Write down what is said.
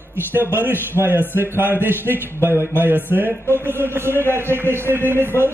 İşte barış mayası, kardeşlik mayası. Dokuzuncusunu gerçekleştirdiğimiz barış.